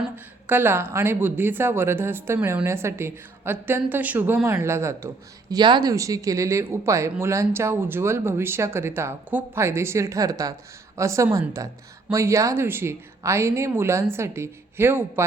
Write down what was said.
कला आणि बुद्धीचा वरदहस्त मिळवण्यासाठी अत्यंत शुभ मानला जातो. या दिवशी केलेले उपाय मुलांच्या उज्ज्वल भविष्याकरिता खूप फायदेशीर ठरतात असं म्हणतात. मग या दिवशी आईने मुलांसाठी हे उपाय.